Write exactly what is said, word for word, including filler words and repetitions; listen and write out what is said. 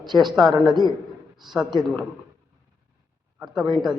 చేస్తారన్నది సత్యదూరం. అర్థమేంటది?